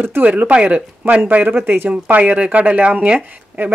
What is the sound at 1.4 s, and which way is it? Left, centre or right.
Speech, right.